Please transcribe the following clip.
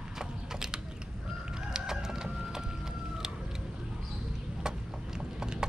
(no speech)